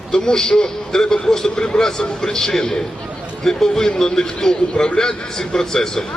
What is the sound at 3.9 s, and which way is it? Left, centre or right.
A man's voice, left.